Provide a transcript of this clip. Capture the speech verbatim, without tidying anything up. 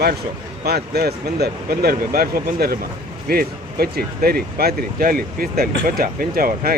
બારસો પાંચ દસ પંદર પંદર રૂપિયા બારસો પંદરમાં વીસ પચીસ ત્રીસ પાંત્રીસ ચાલીસ પિસ્તાલીસ પચાસ પંચાવન સાઠ.